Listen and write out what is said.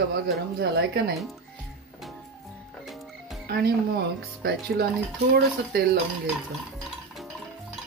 तवा गरम झालाय का नाही, आणि मग स्पॅच्युलाने थोडंसं तेल लावून घ्यायचं.